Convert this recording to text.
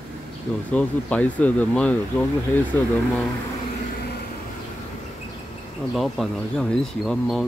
有时候是白色的猫，有时候是黑色的猫。那老板好像很喜欢猫。